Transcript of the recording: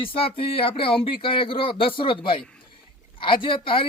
ડીસાથી આપણે અંબિકા એગ્રો દશરથભાઈ. આજે તારીખ.